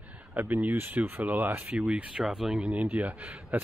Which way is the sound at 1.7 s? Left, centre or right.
Right.